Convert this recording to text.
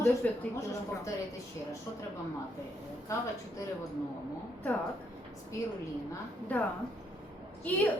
До 5 Можеш кілограм. повторити ще раз, що треба мати? Кава 4 в одному, Так, спіруліна. да. І